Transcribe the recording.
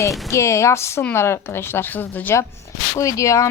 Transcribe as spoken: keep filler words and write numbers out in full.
G yazsınlar arkadaşlar hızlıca. Bu videoya.